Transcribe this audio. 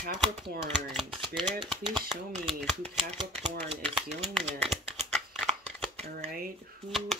Capricorn. Spirit, please show me who Capricorn is dealing with. All right, who